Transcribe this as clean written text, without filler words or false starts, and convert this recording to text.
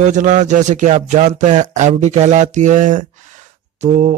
योजना जैसे कि आप जानते हैं एफडी कहलाती है। तो।